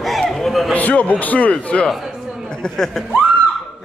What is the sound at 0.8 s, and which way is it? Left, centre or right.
A man's voice, left.